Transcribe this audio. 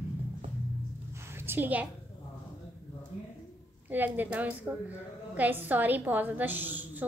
छिल गया है, रख देता हूँ इसको। गाइस सॉरी, बहुत ज़्यादा।